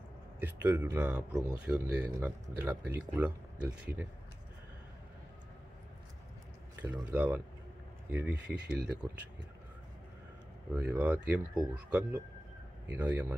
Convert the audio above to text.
Esto es de una promoción de la película del cine que los daban y es difícil de conseguir. Lo llevaba tiempo buscando y no había manera.